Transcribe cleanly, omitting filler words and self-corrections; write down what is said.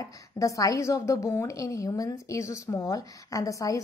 The size of the bone in humans is small and the size